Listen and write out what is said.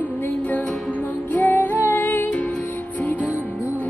你能忘記，只得我。